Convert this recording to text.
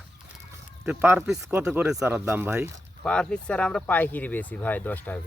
তো per piece কত করে চারার দাম ভাই? Per piece sir আমরা পাইকারি বেশি ভাই 10 টাকা।